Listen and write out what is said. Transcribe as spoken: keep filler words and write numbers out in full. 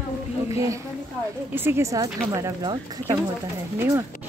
Okay, इसी के साथ हमारा ब्लॉग ख़त्म होता है। नहीं हुआ?